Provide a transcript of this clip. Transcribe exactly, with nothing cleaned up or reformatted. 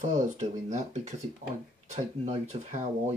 Prefers doing that because it, I take note of how I